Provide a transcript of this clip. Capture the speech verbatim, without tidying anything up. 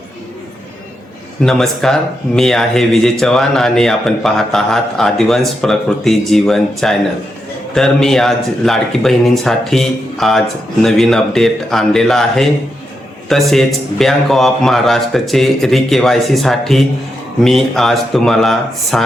नमस्कार, मी आहे विजय चव्हाण आणि आपण पाहत आहात आदिवंश प्रकृती जीवन चॅनल. तर मी आज लाडकी बहिणींसाठी आज नवीन अपडेट आणलेला आहे. तसेच बँक ऑफ महाराष्ट्राचे री के वाय सीसाठी मी आज तुम्हाला सा.